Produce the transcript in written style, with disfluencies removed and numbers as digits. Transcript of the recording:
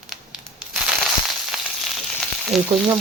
இது கொஞ்சம்.